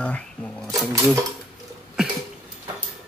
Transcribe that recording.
Màu xanh dương.